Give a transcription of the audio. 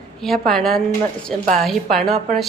ही पानं आपण.